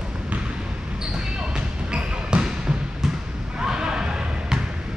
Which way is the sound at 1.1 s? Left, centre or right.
Right.